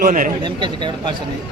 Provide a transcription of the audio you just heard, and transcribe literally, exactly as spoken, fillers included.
होणार आहे. नेमक्याची काय एवढं फारसं नाही.